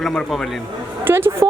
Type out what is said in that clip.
Number pavilion. 24।